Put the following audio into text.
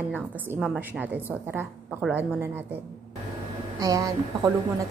Lang, tapos imamash natin. So tara, pakuluan muna natin. Ayan, pakulo muna.